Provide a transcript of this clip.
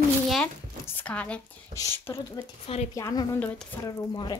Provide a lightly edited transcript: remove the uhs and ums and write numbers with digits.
Mie scale. Shh, però dovete fare piano, non dovete fare rumore.